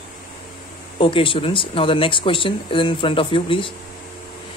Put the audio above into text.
Okay students, now the next question is in front of you, please.